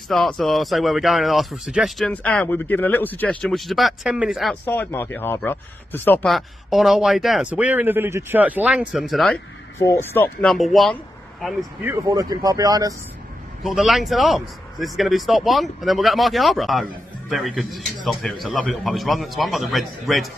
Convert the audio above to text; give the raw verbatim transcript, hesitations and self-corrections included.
Start, so I'll say where we're going and ask for suggestions, and we were given a little suggestion which is about ten minutes outside Market Harborough to stop at on our way down. So we're in the village of Church Langton today for stop number one, and this beautiful looking pub behind us called the Langton Arms. So this is gonna be stop one, and then we'll go to Market Harborough. Oh, very good decision to stop here. It's a lovely little pub. It's run, it's run by the Red, Red